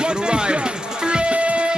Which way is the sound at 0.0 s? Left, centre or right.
Right.